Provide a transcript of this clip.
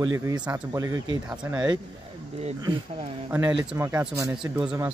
बोलेको कि साँचो बोलेको केही थाहा छैन है। अनि अहिले चाहिँ म कहाँ छु भने चाहिँ डोजोमा।